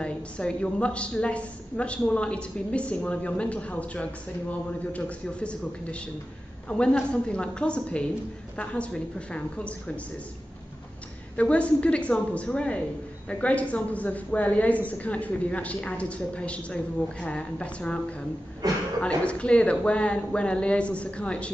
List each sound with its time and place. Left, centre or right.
0.0 s a woman's voice: centre
11.3 s a woman's voice: centre
18.6 s a sound: right
18.9 s a woman's voice: centre